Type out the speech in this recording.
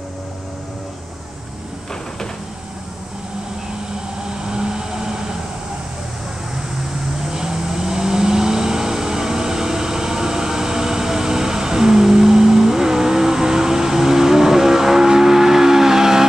(no speech)